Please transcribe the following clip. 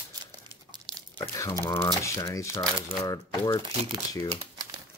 But come on, shiny Charizard or Pikachu.